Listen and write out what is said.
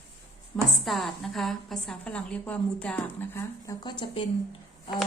มัสตาร์ดนะคะ ภาษาฝรั่งเรียกว่า moutarde นะคะ แล้วก็จะเป็น